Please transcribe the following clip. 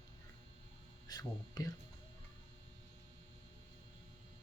Super.